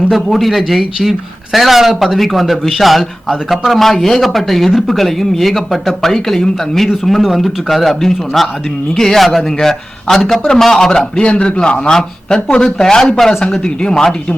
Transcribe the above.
அந்த போட்டியில ஜெயிச்சு செயலாளர் பதவிக்கு வந்த விஷால் அதுக்கப்புறமா ஏகப்பட்ட எதிர்ப்புகளையும் ஏகப்பட்ட பழிகளையும் தன் மீது சுமந்து வந்துட்டு இருக்காரு அப்படின்னு சொன்னா அது மிகையே ஆகாதுங்க. அதுக்கப்புறமா அவர் அப்படியே இருந்திருக்கலாம். ஆனா தற்போது தயாரிப்பாளர் சங்கத்துக்கிட்டையும் மாட்டிக்கிட்டு.